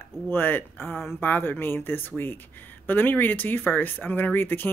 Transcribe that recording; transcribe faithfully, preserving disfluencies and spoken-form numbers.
What um, bothered me this week. But let me read it to you first. I'm gonna read the King